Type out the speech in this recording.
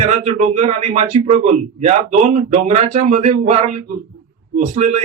डोंगर आणि माची प्रबल या दोन डोंगराच्या मध्ये वसलेलं.